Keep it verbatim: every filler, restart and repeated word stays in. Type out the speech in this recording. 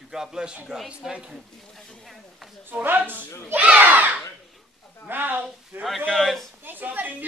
God bless you guys. Thank you. So that's yeah. Now, here All right, goes guys. Something.